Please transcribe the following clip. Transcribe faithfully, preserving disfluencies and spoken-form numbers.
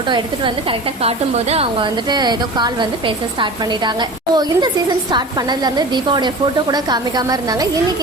Photo எடுத்துட்டு வந்து கரெக்டாக காட்டும் போது அவங்க வந்துட்டு ஏதோ கால் வந்து பேச ஸ்டார்ட் பண்ணிட்டாங்க. ஸோ இந்த சீசன் ஸ்டார்ட் பண்ணதுல இருந்து தீபாவுடைய போட்டோ கூட காமிக்காம இருந்தாங்க. இன்னைக்கு.